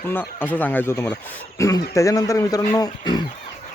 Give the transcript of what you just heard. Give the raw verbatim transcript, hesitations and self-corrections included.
पुन्हा असं सांगायचं होतं मला. त्याच्यानंतर मित्रांनो.